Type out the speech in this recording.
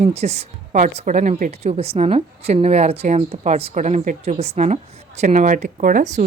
Inches parts కూడా నేను పెట్టి చూపిస్తున్నాను. చిన్నవి అరచేంత పార్ట్స్ కూడా నేను పెట్టి చూపిస్తున్నాను. చిన్న వాటికి కూడా.